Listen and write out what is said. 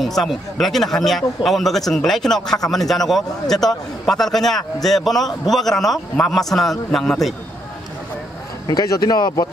Chamung belai kheno hamya, aboni bagwi chwng belai kheno kha khamani janogo, jeto Patal Kanya je bono bubagrano map ma sana nangna twi. Hingke jodi no.